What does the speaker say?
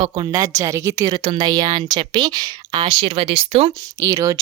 తప్పకుండా జరిగి తీరుతుందయ్యా అని చెప్పి ఆశీర్వదిస్తూ ఈరోజు.